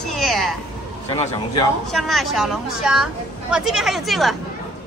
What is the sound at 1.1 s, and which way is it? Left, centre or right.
Speech, centre.